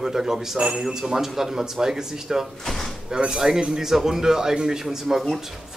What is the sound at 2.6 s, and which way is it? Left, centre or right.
Speech, centre.